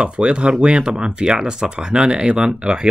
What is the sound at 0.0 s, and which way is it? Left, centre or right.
Speech, right.